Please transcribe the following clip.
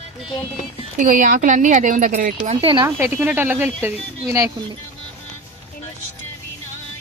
ఇంకేంటిది? ఇగో ఈ ఆకులన్నీ ఆ దేవుని దగ్గర పెట్టు, అంతేనా? పెట్టుకునేటోళ్ళకి తెలుస్తుంది వినాయకుడిని.